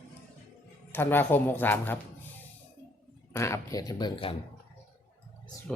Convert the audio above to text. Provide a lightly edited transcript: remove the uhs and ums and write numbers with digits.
ธันวาคม 63 ครับ มาอัปเดตให้เบิ่งกัน